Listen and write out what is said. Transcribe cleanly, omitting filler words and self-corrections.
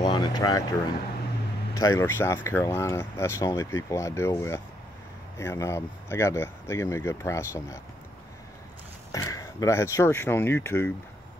Carolina Tractor in Taylor, South Carolina. That's the only people I deal with. And they give me a good price on that. But I had searched on YouTube.